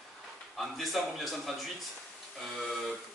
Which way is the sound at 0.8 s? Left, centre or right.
Centre.